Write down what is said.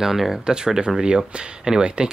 Down there. That's for a different video. Anyway, thank you.